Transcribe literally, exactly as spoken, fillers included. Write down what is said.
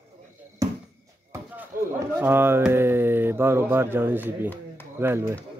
आवे बारो बाहर जानी सी पी। Well वे।